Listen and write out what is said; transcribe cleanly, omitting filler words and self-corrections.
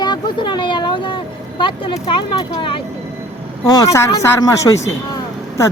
এক বছর না, এলাও বাচ্চা না, 4 মাস হয় আইছে। ও, 4 মাস হয়েছে। তা।